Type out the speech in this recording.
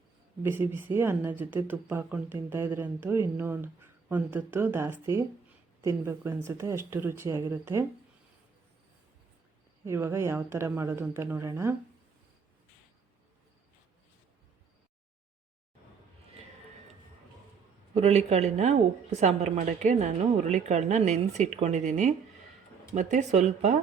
ಬಿಸಿ ಬಿಸಿ ಅನ್ನ ಜೊತೆ ತುಪ್ಪ ಹಾಕ್ಕೊಂಡು ತಿಂತಾಯಿದ್ರಂತೂ ಇನ್ನೂ ಒಂದು ತುತ್ತು ಜಾಸ್ತಿ ತಿನ್ನಬೇಕು ಅನಿಸುತ್ತೆ, ಅಷ್ಟು ರುಚಿಯಾಗಿರುತ್ತೆ. ಇವಾಗ ಯಾವ ಥರ ಮಾಡೋದು ಅಂತ ನೋಡೋಣ. ಹುರುಳಿಕಾಳಿನ ಉಪ್ಪು ಸಾಂಬಾರು ಮಾಡೋಕ್ಕೆ ನಾನು ಹುರುಳಿಕಾಳನ್ನ ನೆನೆಸಿ ಇಟ್ಕೊಂಡಿದ್ದೀನಿ. ಮತ್ತು ಸ್ವಲ್ಪ.